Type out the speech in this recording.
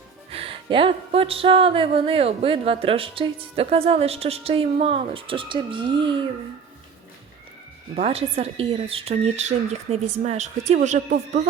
Як почали вони обидва трощить, то казали, що ще й мало, що ще б їли. Бачить цар Ірод, що нічим їх не візьмеш, хотів уже повбивати.